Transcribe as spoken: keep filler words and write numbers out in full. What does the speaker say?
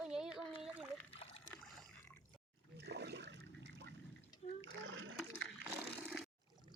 ตรงนี้อยู่ตรงนี้จะติดเลย